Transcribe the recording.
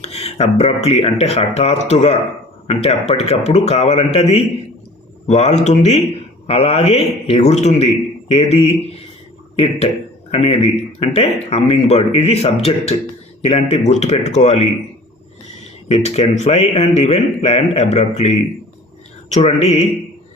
Abruptly అంటే హఠాత్తుగా, అంటే అప్పటికప్పుడు కావాలంటే అది వాలుతుంది, అలాగే ఎగురుతుంది. ఏది? ఇట్ అనేది అంటే హమ్మింగ్ బర్డ్. ఇది సబ్జెక్ట్. ఇలాంటి గుర్తుపెట్టుకోవాలి. It can fly and even land abruptly. చూడండి.